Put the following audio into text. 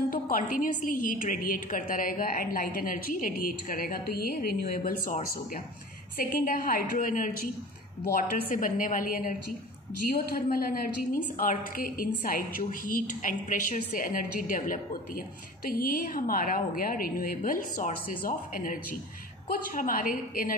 तो continuously heat radiate करता रहेगा and light energy radiate करेगा, तो ये रिन्यूएबल सोर्स हो गया। सेकेंड है hydro energy, water से बनने वाली energy. Geothermal energy means earth के इनसाइड जो heat and pressure से एनर्जी डेवलप होती है, तो ये हमारा हो गया renewable sources of energy. कुछ हमारे।